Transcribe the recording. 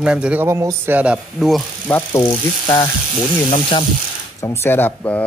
Hôm nay em giới thiệu các bác mẫu xe đạp đua Battle Vista 4500, dòng xe đạp.